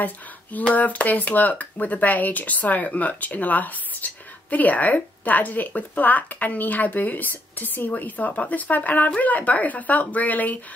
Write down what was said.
I loved this look with the beige so much in the last video that I did it with black and knee-high boots to see what you thought about this vibe, and I really like both. I felt really